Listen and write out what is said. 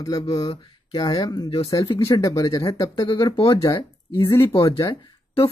मतलब क्या है, जो self ignition temperature है तब तक अगर पहुंच जाए, इजीली पहुंच जाए, तो।